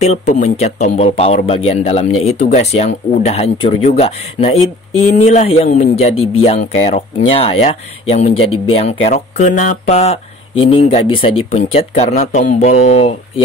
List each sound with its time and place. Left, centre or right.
0.0 s speech: left